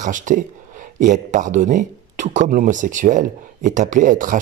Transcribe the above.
Racheté et être pardonné, tout comme l'homosexuel est appelé à être